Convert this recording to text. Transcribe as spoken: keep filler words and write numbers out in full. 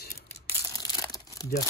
Death.